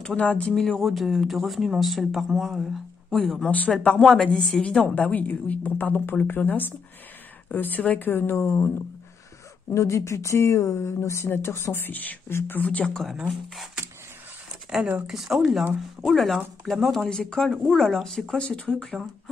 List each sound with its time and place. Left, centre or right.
0.0 s a woman's voice: left
0.6 s speech: centre
3.4 s a woman's voice: left
4.0 s speech: centre
4.8 s a woman's voice: left
9.8 s speech: left
11.2 s speech: left
12.3 s speech: left
12.5 s a woman's voice: left
14.8 s speech: right
15.0 s speech: centre
18.9 s speech: centre